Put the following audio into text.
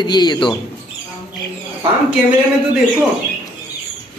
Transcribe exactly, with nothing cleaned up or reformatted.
दिए ये तो। हम कैमरे में तो देखो।